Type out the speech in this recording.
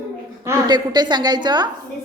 कुठे कुठे सांगायचं?